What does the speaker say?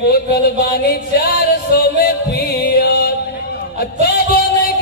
बोतल बानी 400 में पियत, आ तब नहीं।